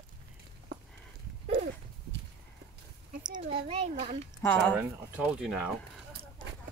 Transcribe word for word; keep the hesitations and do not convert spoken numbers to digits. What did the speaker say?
I threw away, Mum. Darren, I've told you now.